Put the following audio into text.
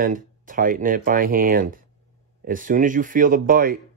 Tighten it by hand. As soon as you feel the bite,